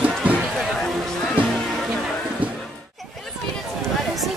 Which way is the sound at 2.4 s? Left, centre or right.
Centre.